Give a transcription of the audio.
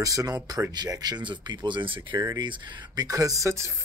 Personal projections of people's insecurities, because such